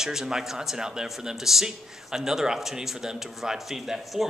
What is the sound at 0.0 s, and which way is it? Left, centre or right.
A man's voice, centre.